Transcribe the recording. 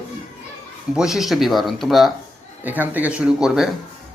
বৈশিষ্ট্য বিবরণ তোমরা এখান থেকে শুরু করবে।